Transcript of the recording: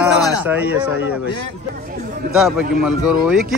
हाँ, सही है, सही है भाई। دا پکې ملګرو۔ یہ۔